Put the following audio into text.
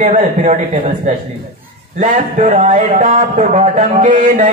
Table, periodic table specially, left to right, top to bottom की।